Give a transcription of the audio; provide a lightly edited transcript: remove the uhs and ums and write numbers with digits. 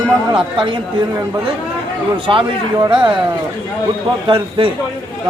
கர்மங்கள் அத்தனையும் தீரும் என்பது ஒரு சாமிஜியோட உட்ப கருத்து.